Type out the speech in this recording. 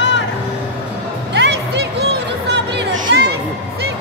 10 segundos, Sabrina! 10 segundos!